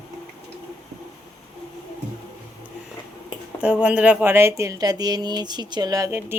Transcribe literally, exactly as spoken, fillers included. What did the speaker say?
তো বন্ধুরা, কড়াই তেলটা দিয়ে নিয়েছি, চলো আগে।